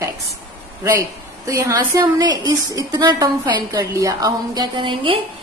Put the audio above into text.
X, right. तो यहां से हमने इस इतना टर्म फाइंड कर लिया। अब हम क्या करेंगे?